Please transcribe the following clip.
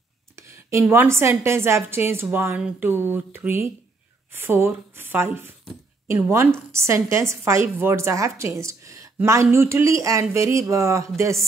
In one sentence, I have changed 1, 2, 3, 4, 5. In one sentence, 5 words I have changed. Minutely and very this.